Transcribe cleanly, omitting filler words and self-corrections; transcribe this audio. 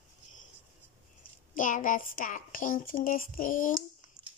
Yeah, let's start painting this thing.